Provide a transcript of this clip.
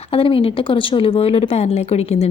അതിന് വേണ്ടിയിട്ട് കുറച്ച് ഒലിവ് ഓയിൽ ഒരു പാനിലേക്ക് ഒഴിക്കുന്നുണ്ട്.